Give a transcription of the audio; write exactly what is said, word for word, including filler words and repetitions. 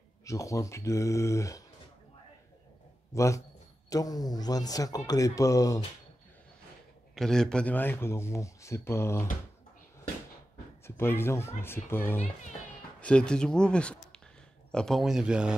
Je crois plus de vingt ans ou vingt-cinq ans qu'elle n'avait pas, qu'elle n'avait pas démarré, quoi. Donc bon, c'est pas, c'est pas évident, quoi. C'est pas, ça a été du boulot parce qu'apparemment il y avait un